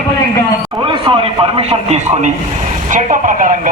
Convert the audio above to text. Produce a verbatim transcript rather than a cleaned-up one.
నిర్భయంగా పోలీసు వారి పర్మిషన్ తీసుకుని చట్ట ప్రకారంగా.